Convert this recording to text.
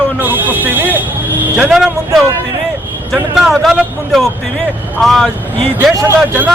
ರೂಪಿಸ್ತೀವಿ, ಜನರ ಮುಂದೆ ಹೋಗ್ತೀವಿ, ಜನತಾ ಅದಾಲತ್ ಮುಂದೆ ಹೋಗ್ತೀವಿ. ಈ ದೇಶದ ಜನ.